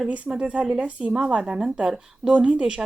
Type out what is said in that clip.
2020मध्ये झालेल्या सीमावादानंतर दोन्ही देशात.